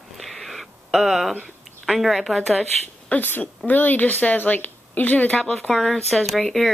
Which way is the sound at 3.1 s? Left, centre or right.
Left.